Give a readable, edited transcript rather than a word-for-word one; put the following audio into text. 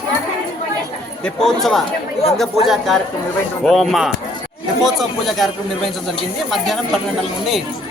తెప్పోత్సవ గంగ పూజ కార్యక్రమం నిర్వహించడం తెప్పోత్సవ పూజ కార్యక్రమం నిర్వహించడం జరిగింది. మధ్యాహ్నం 12 గంటల నుండి.